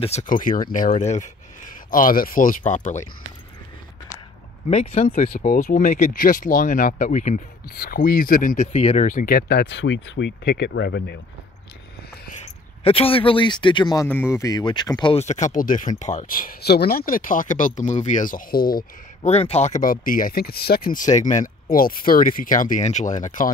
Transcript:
It's a coherent narrative that flows properly. Makes sense, I suppose. We'll make it just long enough that we can squeeze it into theaters and get that sweet, sweet ticket revenue. That's why they released Digimon the movie, which composed a couple different parts. So we're not going to talk about the movie as a whole. We're going to talk about the, I think it's second segment, well, third if you count the Angela Anaconda.